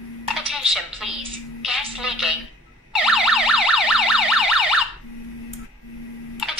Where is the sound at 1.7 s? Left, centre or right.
Centre.